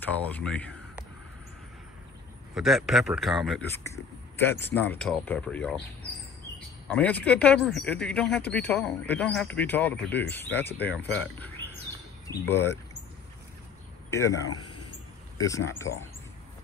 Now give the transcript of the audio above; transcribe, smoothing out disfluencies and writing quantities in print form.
Tall as me. But that pepper comet is, that's not a tall pepper, y'all. I mean, it's a good pepper. You don't have to be tall. It don't have to be tall to produce. That's a damn fact. But, you know, it's not tall.